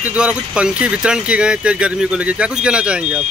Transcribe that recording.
के द्वारा कुछ पंखे वितरण किए गए हैं तेज गर्मी को लेकर, क्या कुछ कहना चाहेंगे आप?